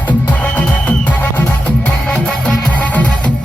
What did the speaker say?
(no speech)